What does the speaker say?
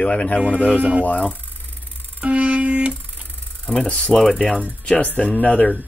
I haven't had one of those in a while. I'm going to slow it down just another